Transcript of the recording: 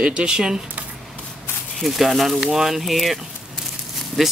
Edition. You've got another one here. This